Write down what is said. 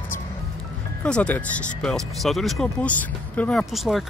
Kas attiecas uz spēles saturisko pusi, pirmajā puslaikā.